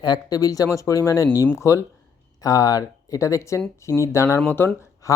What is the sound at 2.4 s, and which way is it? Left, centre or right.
Speech, left.